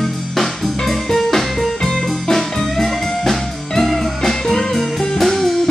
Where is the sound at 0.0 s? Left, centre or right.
Centre.